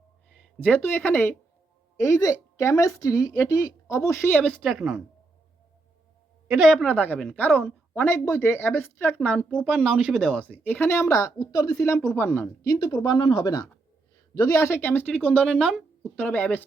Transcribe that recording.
যেহেতু এখানে এই যে কেমিস্ট্রি, এটি অবশ্যই অ্যাবস্ট্রাক্ট নাউন, এটাই আপনারা দেখাবেন, কারণ অনেক বইতে abstract noun proper noun হিসেবে দেওয়া আছে। এখানে আমরা উত্তর দিছিলাম প্রপার নাউন, কিন্তু প্রপার নাউন হবে না। যদি আসে কেমিস্ট্রি কোন ধরনের নাউন, উত্তর হবে।